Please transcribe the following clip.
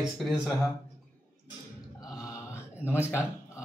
Experience रहा? नमस्कार।